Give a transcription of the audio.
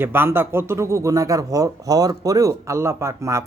যে বান্দা কতটুকু গুনাহগার হওয়ার পরেও আল্লাহ পাক মাফ।